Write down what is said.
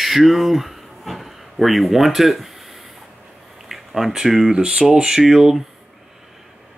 Shoe where you want it onto the sole shield.